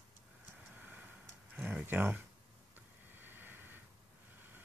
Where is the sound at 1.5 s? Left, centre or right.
Centre.